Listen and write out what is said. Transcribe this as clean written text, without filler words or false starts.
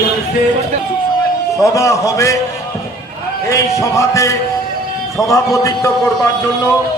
সভা হবে। এই সভাতে সভাপতিত্ব করবার জন্য।